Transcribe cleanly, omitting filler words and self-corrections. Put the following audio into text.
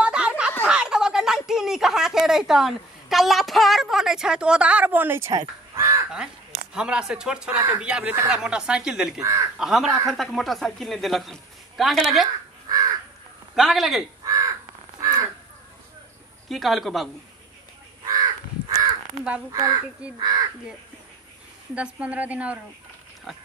ओदार ना फाड़ देबो के नंगटीनी कहाँ के रहितन, कल्ला फाड़ बनै छथि, ओदार बनै छथि। हमरा से छोट छोरा के बियाह भेलै तकरा मोटरसाइकिल देलकै आ हमरा अखन तक मोटरसाइकिल नहि देलक हन। कहाँ के लगे, कहाँ के लगे? की कहलको बाबू? बाबू कहलकै कि जे 10-15 दिन और।